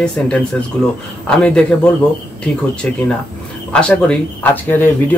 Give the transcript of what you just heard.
সেন্টেন্সেসগুলো আমি দেখে বলবো ঠিক হচ্ছে কিনা। আশা করি আজকের এই ভিডিও।